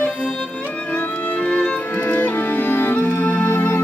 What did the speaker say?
(no speech)